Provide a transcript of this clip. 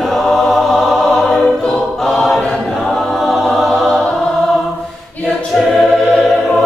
Alto Paraná, y.